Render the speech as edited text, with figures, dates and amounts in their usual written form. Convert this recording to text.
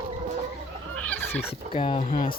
49 50.